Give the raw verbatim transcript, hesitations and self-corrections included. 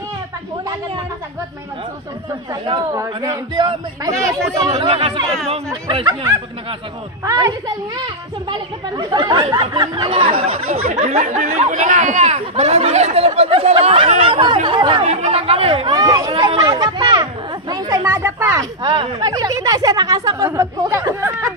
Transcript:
Pag hindi ka agad nakasagot, may magsusubsob sa'yo. Ano? Hindi ah, may... Pag nakasagot mo, ang price niya, pag nakasagot. Pandesal nga! Isang balik na pandesal. Bili, bili ko na lang. Marami kayo dalang pandesal ah. Order na lang kami. May ensaymada pa. May ensaymada pa. Pag hindi na siya nakasagot, magkuha.